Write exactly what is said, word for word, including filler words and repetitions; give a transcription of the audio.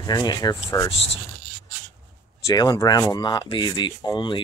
Hearing it here first. Jaylen Brown will not be the only